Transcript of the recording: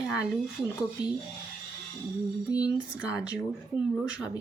আলু, ফুলকপি, বিনস, গাজর, কুমড়ো সবই।